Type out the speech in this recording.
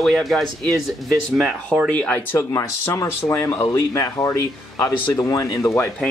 What we have, guys, is this Matt Hardy. I took my SummerSlam Elite Matt Hardy, obviously the one in the white paint.